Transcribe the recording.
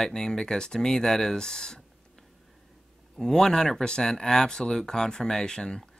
Lightning, because to me that is 100% absolute confirmation.